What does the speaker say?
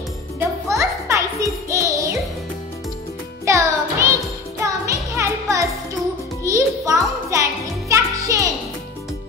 The first spices is turmeric. Turmeric helps us to heal wounds and infections.